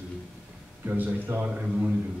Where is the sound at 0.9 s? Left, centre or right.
Right.